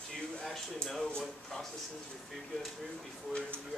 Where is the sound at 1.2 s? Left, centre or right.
Centre.